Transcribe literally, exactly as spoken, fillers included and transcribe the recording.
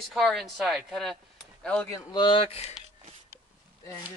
Car inside, kind of elegant look, and just